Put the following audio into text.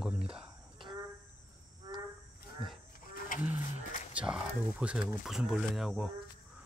겁니다. 이렇게. 네. 자, 이거 보세요. 이거 무슨 벌레냐고.